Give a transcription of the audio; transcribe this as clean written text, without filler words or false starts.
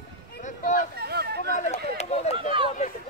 Kom maar, luister, kom maar, luister.